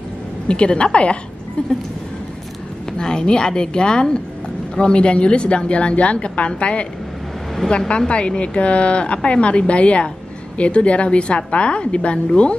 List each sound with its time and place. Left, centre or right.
0.5 s a woman's voice: left
3.0 s a woman's voice: centre
8.1 s a woman's voice: left